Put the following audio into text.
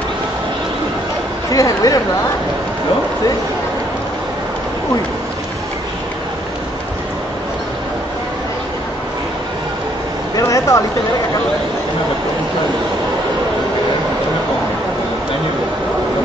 Sí, es el winner, ¿verdad? ¿No? Sí. Uy. Pierde esta, valiste verga, Carlos.